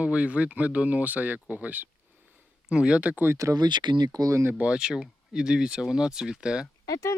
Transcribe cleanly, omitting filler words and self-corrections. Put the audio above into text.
Новий вид медоноса якогось. Ну, я такої травички ніколи не бачив. І дивіться, вона цвіте. Это.